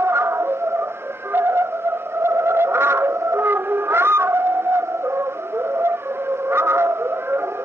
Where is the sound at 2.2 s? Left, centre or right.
Right.